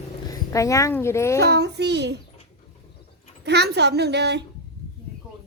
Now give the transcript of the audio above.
ก็ยังอยู่เด้ สองสี่ ห้ามสอบหนึ่งเลย